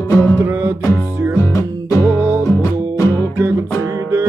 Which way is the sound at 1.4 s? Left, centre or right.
Left.